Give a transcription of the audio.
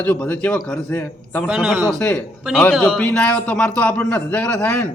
જો બધે કેવા ઘર છે, તમને ખબર તો છે. હવે જો પીને આવ્યો તો મારે તો આપણને ઝઘડા થાય ને.